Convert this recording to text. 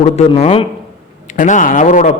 கொடுத்துடணும். ஏன்னா அவரோட